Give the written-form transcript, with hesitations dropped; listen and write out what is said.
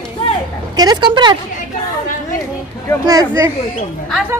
¿Quieres comprar? No sé.